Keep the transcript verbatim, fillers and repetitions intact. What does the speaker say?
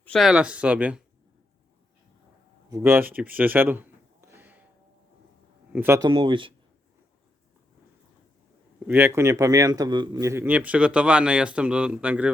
Przelaz sobie. W gości przyszedł. Co tu mówić? Wieku nie pamiętam, nie, nieprzygotowany jestem do nagrywania.